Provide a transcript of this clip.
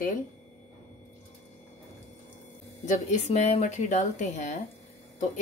तेल। जब इसमें मठरी डालते हैं तो।